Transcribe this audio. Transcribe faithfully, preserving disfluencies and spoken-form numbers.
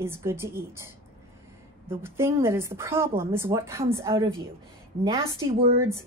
Is good to eat. The thing that is the problem is what comes out of you. Nasty words,